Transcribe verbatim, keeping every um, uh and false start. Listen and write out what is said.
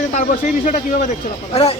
তারপর সেই বিষয়টা কিভাবে দেখছেন আপনারা? আরে।